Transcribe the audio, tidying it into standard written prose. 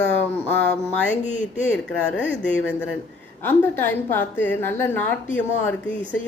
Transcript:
மயங்கிட்டே இருக்கிறாரு தேவேந்திரன். அந்த டைம் பார்த்து நல்ல நாட்டியமும் இருக்குது, இசையும்.